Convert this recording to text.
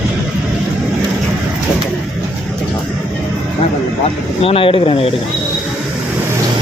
நான் எடுக்கிறேன், நான் எடுக்கிறேன்.